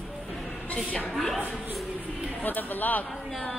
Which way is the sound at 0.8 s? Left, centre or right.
Left.